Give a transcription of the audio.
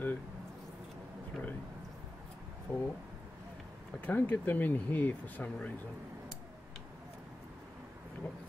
2, 3, 4. I can't get them in here for some reason.